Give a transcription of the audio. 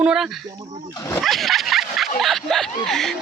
ওরা।